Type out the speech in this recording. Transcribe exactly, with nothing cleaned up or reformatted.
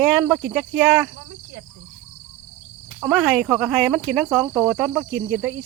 แม่นบ่กินจักเที่ย ว่าไม่เครียดติ เอามาให้เขาก็ให้มันกินทั้งสองตัวตอนบ่กินกินแต่อี